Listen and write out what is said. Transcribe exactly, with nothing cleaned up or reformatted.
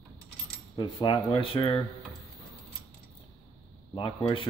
Put a flat washer, lock washer.